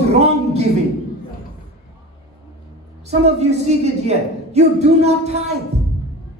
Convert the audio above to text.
Wrong giving. Some of you seated here, you do not tithe.